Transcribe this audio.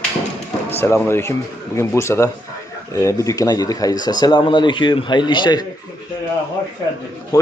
Selamünaleyküm. Bugün Bursa'da bir dükkana girdik. Hayırlısı. Selamünaleyküm. Hayırlı işler. Aleykümselam, hoş geldin.